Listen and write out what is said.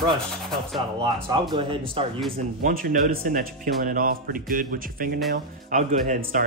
Brush helps out a lot. So I would go ahead and start using, once you're noticing that you're peeling it off pretty good with your fingernail, I would go ahead and start.